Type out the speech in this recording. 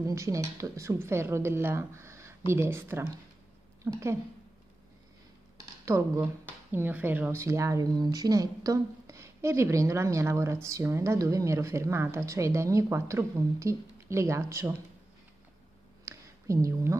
Sull'uncinetto, sul ferro di destra, ok? Tolgo il mio ferro ausiliario, il mio uncinetto, e riprendo la mia lavorazione da dove mi ero fermata, cioè dai miei 4 punti legaccio. Quindi 1,